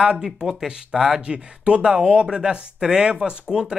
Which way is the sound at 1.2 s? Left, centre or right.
Right.